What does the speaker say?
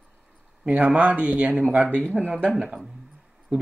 මේ සමාධිය කියන්නේ මොකක්ද කියලා නොදන්නකම.